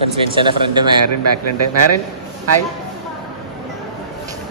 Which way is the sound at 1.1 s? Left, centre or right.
Right.